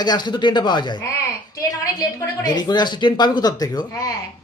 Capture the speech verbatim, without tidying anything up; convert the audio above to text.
আগে আসলে তো ট্রেনটা পাওয়া যায়। হ্যাঁ, ট্রেন অনেক লেট করে করে দেরি করে আসলে ট্রেন পাবে কোথার থেকে ও? হ্যাঁ।